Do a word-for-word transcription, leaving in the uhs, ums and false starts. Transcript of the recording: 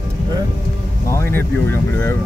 ဟမ်မောင်းရင်းနဲ့ပြိုရင်တော့မလွယ်ဘူး။